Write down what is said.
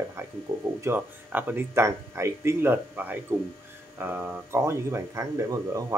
Hãy cùng cổ vũ cho Afghanistan hãy tiến lên và hãy cùng có những cái bàn thắng để mà gỡ hòa.